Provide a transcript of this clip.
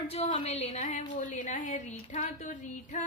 जो हमें लेना है वो लेना है रीठा। तो रीठा।